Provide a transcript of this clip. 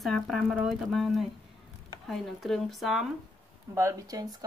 សា500ទៅបានហើយ។ ហើយនឹងគ្រឿងផ្សំអំបិលប៊ីចេងស្ករ។